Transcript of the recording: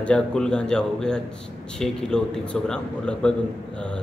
कुल गांजा हो गया 6 किलो 300 ग्राम और लगभग।